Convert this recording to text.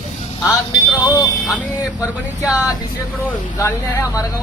आज मित्र हो, आम्ही परभणीच्या दिशेकडून जालन्या ह्या मार्गावर.